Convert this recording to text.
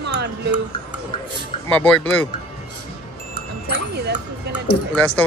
Come on, Blue. My boy Blue. I'm telling you, that's what's gonna do it. That's the